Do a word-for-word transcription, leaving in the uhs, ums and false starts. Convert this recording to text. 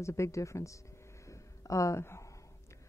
There's a big difference. Uh,